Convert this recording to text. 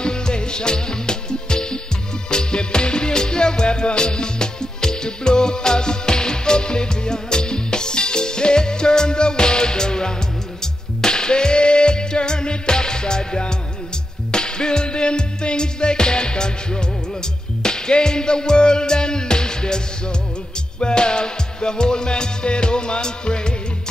They build nuclear weapons to blow us in oblivion. They turn the world around. They turn it upside down. Building things they can't control. Gain the world and lose their soul. Well, the whole man stayed home and pray.